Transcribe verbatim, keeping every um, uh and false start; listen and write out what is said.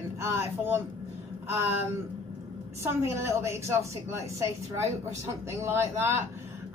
Uh, if I want um, something a little bit exotic, like say throat or something like that.